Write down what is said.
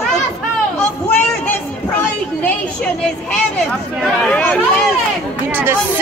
Of where this proud nation is headed. Into the